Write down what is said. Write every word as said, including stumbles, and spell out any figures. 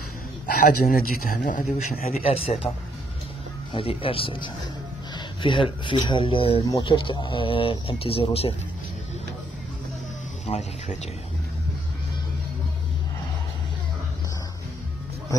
حاجة أنا جيت هنا، هذه واش؟ هذه R sept، هذه R sept فيها فيها الموتور تاع MT zéro sept. هذه كيف جاية.